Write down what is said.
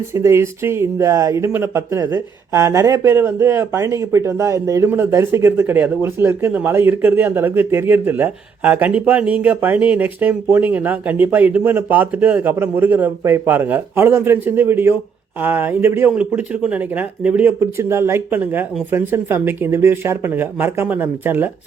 இந்த ஹிஸ்ட்ரி இந்த இடும்பனை பற்றினது. நிறைய பேர் வந்து பழனிக்கு போயிட்டு வந்தால் இந்த இடும்பனை தரிசிக்கிறது கிடையாது. ஒரு சிலருக்கு இந்த மலை இருக்கிறதே அந்த அளவுக்கு தெரியறது இல்லை. கண்டிப்பாக நீங்கள் பழனி நெக்ஸ்ட் டைம் போனீங்கன்னா கண்டிப்பாக இடும்பனை பார்த்துட்டு அதுக்கப்புறம் முருகரை போய் பாருங்கள். அவ்வளோதான் ஃப்ரெண்ட்ஸ் இந்த வீடியோ. இந்த வீடியோ உங்களுக்கு பிடிச்சிருக்கும்னு நினைக்கிறேன். இந்த வீடியோ பிடிச்சிருந்தா லைக் பண்ணுங்கள். உங்கள் ஃப்ரெண்ட்ஸ் அண்ட் ஃபேமிலிக்கு இந்த வீடியோ ஷேர் பண்ணுங்கள். மறக்காமல் நம்ம சேனலை.